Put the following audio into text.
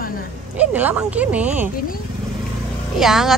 Inilah Mangkini. Ini? Iya, nggak.